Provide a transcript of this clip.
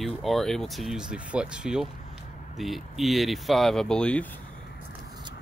You are able to use the flex fuel, the E85, I believe.